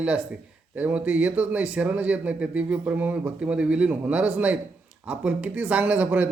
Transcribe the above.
असते, त्याच्यामुळे ते येतच नाही, शरणच येत नाही, ते दिव्य प्रेममय भक्तीमध्ये विलीन होणारच नाहीत. आपण किती सांगण्याचा प्रयत्न.